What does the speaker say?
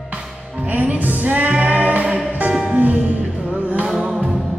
And it's sad to be alone.